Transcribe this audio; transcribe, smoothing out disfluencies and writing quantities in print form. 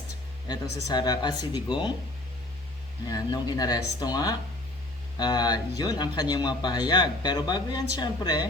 Etong si Sara, si Digong. Yan, nung inaresto nga, yun ang kanyang mga pahayag. Pero bago yan, syempre,